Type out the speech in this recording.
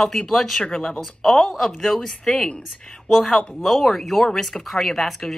Healthy blood sugar levels, all of those things will help lower your risk of cardiovascular